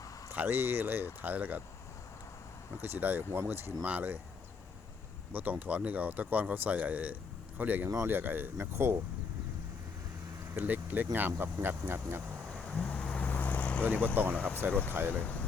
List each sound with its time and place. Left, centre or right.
0.3 s speech: right
2.8 s speech: right
5.3 s speech: right
10.5 s speech: right
13.0 s vehicle: centre
13.8 s speech: right
14.3 s speech: centre